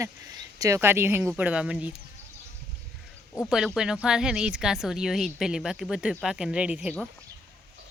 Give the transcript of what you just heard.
જો કાર્ય હેંગું પડવા માંડ્યું. ઉપર ઉપરનો ફાર હે ને એ જ કાંસો રહ્યો, એ જ પેલી, બાકી બધું પાકીને રેડી થઈ ગયો.